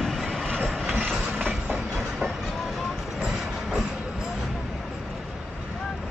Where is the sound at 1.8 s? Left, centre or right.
Centre.